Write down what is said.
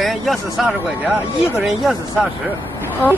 也是30块钱，一个人也是30。哦。